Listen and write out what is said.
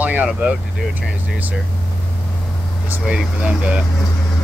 Hauling out a boat to do a transducer. Just waiting for them to.